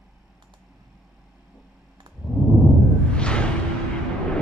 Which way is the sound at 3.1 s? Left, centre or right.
Centre.